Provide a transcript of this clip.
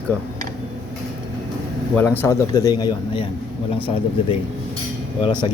Ko. Walang salad of the day ngayon. Ayan, walang salad of the day. Wala sa.